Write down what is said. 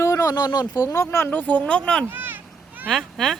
ดูโน่นโน่นโน่นฝูงนกโน่นดูฝูงนกโน่น ฮะฮะ